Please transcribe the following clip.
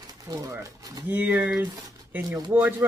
for years in your wardrobe.